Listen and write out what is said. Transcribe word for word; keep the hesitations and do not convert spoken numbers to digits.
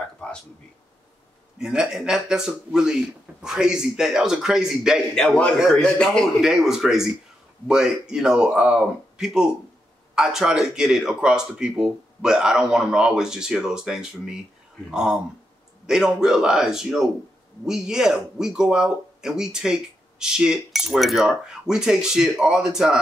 I could possibly be. And that and that that's a really crazy thing. That was a crazy day. That was a crazy that, that, that whole day was crazy. But, you know, um, people, I try to get it across to people, but I don't want them to always just hear those things from me. Mm-hmm. Um, they don't realize, you know, we, yeah, we go out and we take shit, swear jar. We take shit all the time.